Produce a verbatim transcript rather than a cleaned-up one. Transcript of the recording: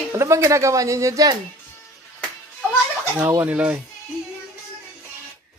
Ano bang ginagawa niyo dyan? Ngawa nila eh.